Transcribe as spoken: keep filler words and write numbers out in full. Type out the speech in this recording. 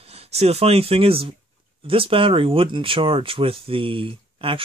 See, the funny thing is, this battery wouldn't charge with the actual